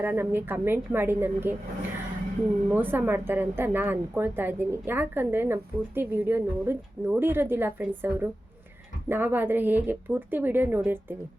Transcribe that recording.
ನಮಗೆ ಕಮೆಂಟ್ ಮಾಡಿ ನಮಗೆ ಮೋಸ ಮಾಡ್ತಾರೆ ಅಂತ ನಾನು ಅಂದ್ಕೊಳ್ತಾ ಇದ್ದೀನಿ. ಯಾಕಂದರೆ ನಮ್ಮ ಪೂರ್ತಿ ವೀಡಿಯೋ ನೋಡಿರೋದಿಲ್ಲ ಫ್ರೆಂಡ್ಸ್ ಅವರು. ನಾವಾದರೆ ಹೇಗೆ ಪೂರ್ತಿ ವಿಡಿಯೋ ನೋಡಿರ್ತೀವಿ.